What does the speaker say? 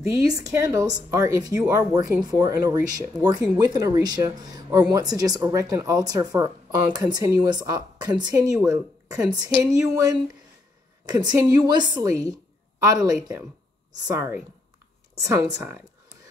These candles are if you are working for an Orisha, working with an Orisha, or want to just erect an altar for continuously adulate them. Sorry, tongue tied.